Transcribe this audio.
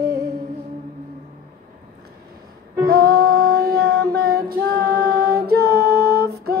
I am a child of God.